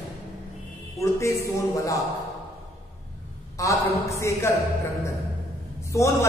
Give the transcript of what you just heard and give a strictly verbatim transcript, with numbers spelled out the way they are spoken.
उड़ते सोन वलाक, आर्द्र मुख से कर क्रंदन। सोन।